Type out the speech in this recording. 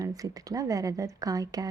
சேர்த்துக்கலாம். வேறு ஏதாவது காய்.